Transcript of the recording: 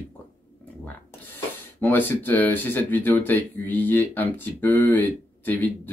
Quoi. Voilà. Bon, bah, si cette vidéo t'a aiguillé un petit peu et t'évite.